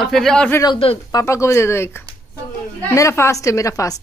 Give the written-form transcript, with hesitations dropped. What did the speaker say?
और फिर रख दो, पापा को भी दे दो एक। मेरा फास्ट है, मेरा फास्ट।